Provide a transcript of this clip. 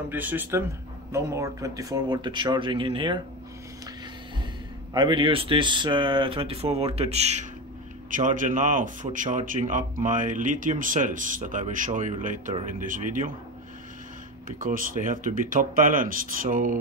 From this system, no more 24 voltage charging in here. I will use this 24 voltage charger now for charging up my lithium cells that I will show you later in this video, because they have to be top balanced. So